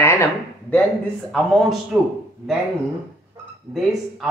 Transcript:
Annum, then this amounts to,